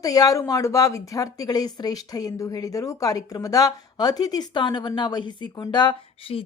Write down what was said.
ತಯಾರು ಮಾಡುವ ವಿದ್ಯಾರ್ಥಿಗಳೇ ಶ್ರೇಷ್ಠ ಎಂದು ಹೇಳಿದರು. ಕಾರ್ಯಕ್ರಮದ ಅತಿಥಿ ಸ್ಥಾನವನ್ನ ವಹಿಸಿಕೊಂಡ ಶ್ರೀ.